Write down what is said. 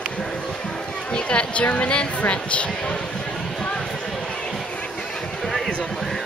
You got German and French.